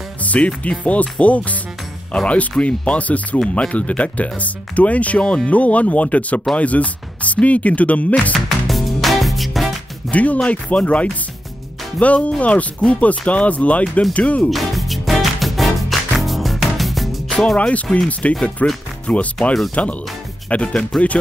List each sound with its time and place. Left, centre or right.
0.2 s music: left
0.7 s speech: left
8.5 s music: centre
10.1 s speech: left
14.5 s music: centre
17.6 s speech: left
20.9 s speech: centre